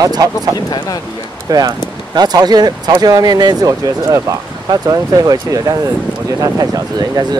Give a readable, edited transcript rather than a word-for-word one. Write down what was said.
然后巢平台那里啊。对啊，然后巢穴外面那只，我觉得是二宝，它昨天飞回去了，但是我觉得它太小只了，应该是。